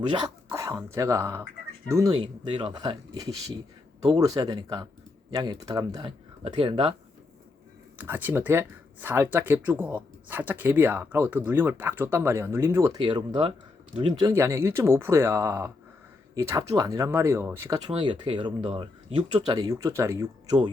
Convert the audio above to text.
무조건 제가 누누이 너희로 이씨 도구를 써야 되니까 양해 부탁합니다. 어떻게 된다? 아침 어떻게 살짝 갭 주고 살짝 갭이야. 그리고 또 눌림을 빡 줬단 말이야. 눌림 주고 어떻게 여러분들? 눌림 쩐 게 아니야. 1.5%야. 이게 잡주가 아니란 말이에요. 시가총액이 어떻게 여러분들 6조짜리 6조짜리 6조.